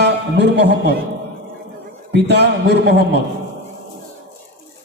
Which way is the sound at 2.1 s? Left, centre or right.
Right.